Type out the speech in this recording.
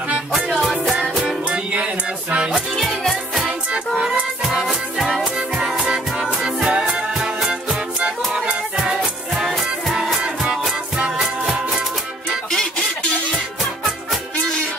お嬢さんお逃げなさい。お逃げなさい。さこらさささのさ、さこらさささのさ。